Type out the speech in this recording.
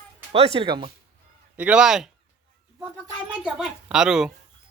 पळशील का मग? इकडे बाय. बाबा काय माहिती बाय. आरू.